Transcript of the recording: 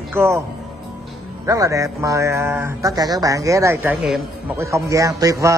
Cô rất là đẹp, mời tất cả các bạn ghé đây trải nghiệm một cái không gian tuyệt vời.